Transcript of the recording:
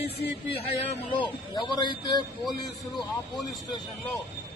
YCP హయాంలో ఎవరైతే పోలీసులు ఆ పోలీస్ స్టేషన్లో